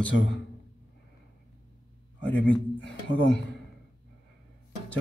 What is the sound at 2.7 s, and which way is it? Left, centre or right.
Speech, left.